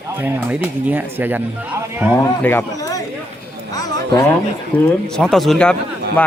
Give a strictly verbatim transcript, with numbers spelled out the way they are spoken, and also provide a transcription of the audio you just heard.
แทงหลังเลยดีจริงๆฮะเสียยัน พร้อม เลยครับ สองศูนย์ สองต่อศูนย์ครับว่า